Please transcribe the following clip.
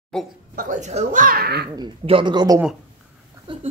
Bắt lại sợ quá. Cho nó có bông.